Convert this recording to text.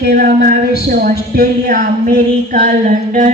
કહેવામાં આવે છે. Australia, America, London.